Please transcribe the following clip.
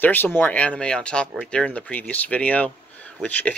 There's some more anime on top right there in the previous video, which if